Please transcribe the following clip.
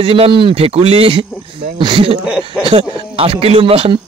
কেজিমান ভেকুলী, 8 কিলোমান।